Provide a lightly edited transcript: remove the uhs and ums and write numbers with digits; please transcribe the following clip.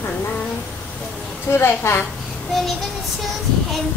หันหน้า ชื่ออะไรคะ ตัวนี้ก็จะชื่อเคน